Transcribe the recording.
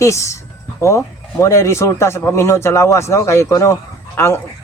Oh, mo na resulta sa paminhod sa lawas, no, kay kuno ang.